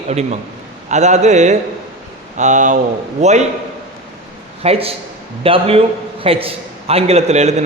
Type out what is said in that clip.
அப்படிம்பாங்க. அதாவது YHWH ஆங்கிலத்தில் எழுதுன.